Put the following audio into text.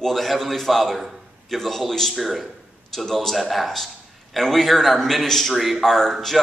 will the Heavenly Father give the Holy Spirit to those that ask? And we here in our ministry are just